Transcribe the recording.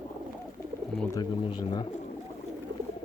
Młodego murzyna.